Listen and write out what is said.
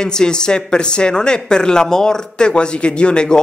in sé per sé, non è per la morte, quasi che Dio negò.